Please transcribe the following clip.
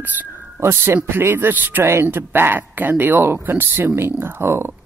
or simply the strained back and the all-consuming hole.